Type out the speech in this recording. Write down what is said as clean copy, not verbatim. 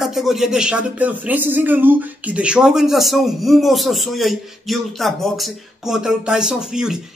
Categoria deixado pelo Francis Ngannou, que deixou a organização rumo ao seu sonho aí de lutar boxe contra o Tyson Fury.